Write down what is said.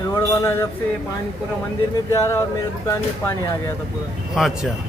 Road बना जब से पानी पूरा मंदिर में भी जा रहा और मेरे दुकान में पानी आ गया था पूरा। अच्छा।